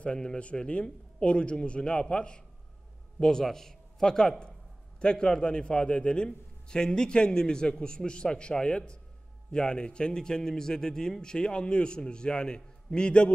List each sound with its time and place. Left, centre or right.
0.0 s a man's voice: centre